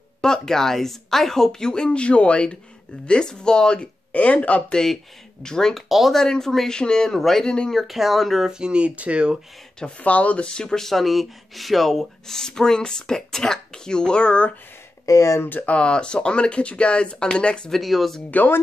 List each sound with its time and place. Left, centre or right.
0.2 s speech: centre; by 4.7 s left
5.4 s speech: centre
5.9 s speech: centre
6.1 s speech: centre
7.4 s speech: centre
7.7 s speech: centre
8.5 s speech: centre
9.8 s speech: left
15.0 s speech: left
15.6 s speech: left
17.6 s speech: centre